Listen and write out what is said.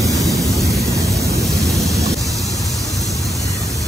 (no speech)